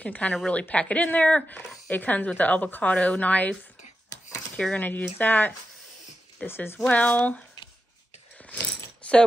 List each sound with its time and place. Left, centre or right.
0.0 s speech: left
4.7 s speech: left
6.4 s speech: left
6.8 s speech: left
8.5 s a sound: left